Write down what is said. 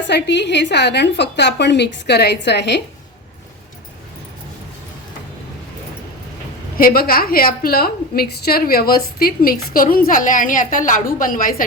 साठी हे सारण फक्त आपण मिक्स करायचं आहे. हे बघा, हे आपलं मिक्सचर व्यवस्थित मिक्स करून झालं आणि आता लाडू बनवायसाठी.